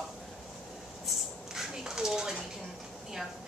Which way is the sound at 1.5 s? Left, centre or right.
Centre.